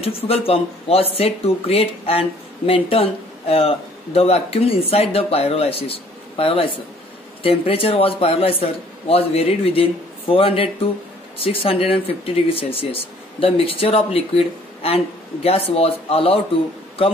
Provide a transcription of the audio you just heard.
Centrifugal pump was set to create and maintain the vacuum inside the pyrolyser. Temperature was pyrolyser was varied within 400 to 650 degrees Celsius. The mixture of liquid and gas was allowed to come.